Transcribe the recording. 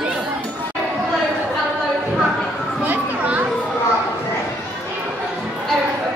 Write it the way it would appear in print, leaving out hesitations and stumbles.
Where's the